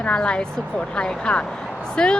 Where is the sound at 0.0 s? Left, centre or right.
Centre.